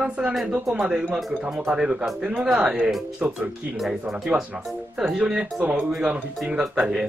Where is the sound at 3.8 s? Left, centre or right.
Centre.